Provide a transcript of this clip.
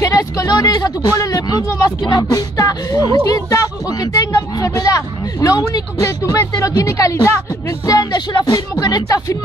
¿Querés colores? A tu pueblo le pongo más que una pinta de tinta o que tenga enfermedad. Lo único que tu mente no tiene calidad. ¿No entiendes? Yo lo afirmo con esta firma.